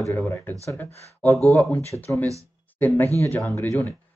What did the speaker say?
जो है वो राइट आंसर है। और गोवा उन क्षेत्रों में से नहीं है जहां अंग्रेजों ने